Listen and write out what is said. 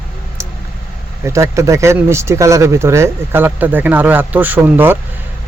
এটা একটা দেখেন মিষ্টি কালারের ভিতরে, এই কালারটা দেখেন আরও এত সুন্দর।